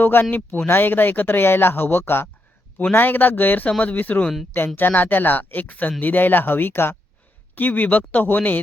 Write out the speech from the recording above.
दोघांनी पुन्हा एकदा एकत्र यायला हवं का? पुन्हा एकदा गैरसमज विसरून त्यांच्या नात्याला एक संधी द्यायला हवी का? की विभक्त होणे?